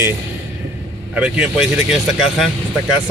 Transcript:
A ver quién me puede decir de quién es esta caja, esta casa.